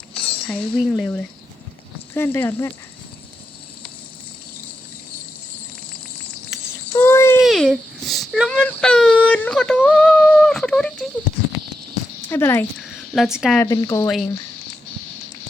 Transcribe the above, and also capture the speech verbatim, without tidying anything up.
ใช้วิ่งเร็วเลย เพื่อนไปก่อนเพื่อน เฮ้ย แล้วมันตื่น ขอโทษ ขอโทษจริงๆไม่เป็นไร เราจะกลายเป็นโกเอง